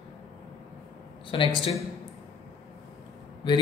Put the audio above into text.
So next, very